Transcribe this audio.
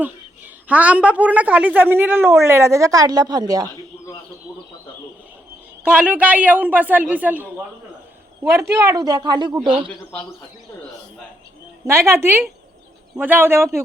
हा आंबा पूर्ण खाली जमिनीला लोळलेला, त्याच्या काढल्या फांद्या. खाली काय येऊन बसल बिसल. वरती वाढू द्या, खाली कुठं नाही खाती. मग जाऊ द्या.